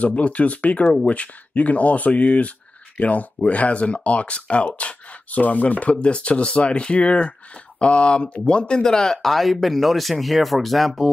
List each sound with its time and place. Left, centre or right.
0.0 s speech: left; by 9.3 s centre
9.3 s speech: centre